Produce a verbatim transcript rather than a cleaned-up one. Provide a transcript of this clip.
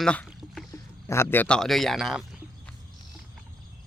เนาะ นะครับ เดี๋ยวต่อด้วยยาน้ำ